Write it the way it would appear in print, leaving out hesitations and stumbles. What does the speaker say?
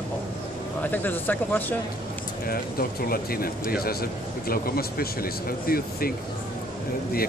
I think there's a second question. Dr. Latina, please, as a glaucoma specialist, how do you think the